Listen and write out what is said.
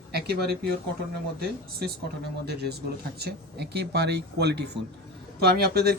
একেবারে পিওর কটনের মধ্যে, সুইস কটনের মধ্যে ড্রেসগুলো থাকছে, একেবারেই কোয়ালিটিফুল। তো আমি আপনাদের